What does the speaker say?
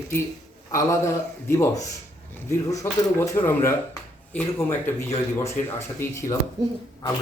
একটি আলাদা দিবস। দীর্ঘ 17 বছর আমরা এরকম একটা বিজয় দিবসের আশাতেই ছিলাম। আমরা।